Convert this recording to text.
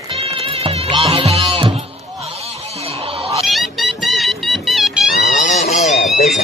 واہ واہ۔